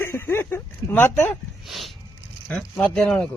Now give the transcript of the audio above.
ಮತ್ತ ಮತ್ತೇನು?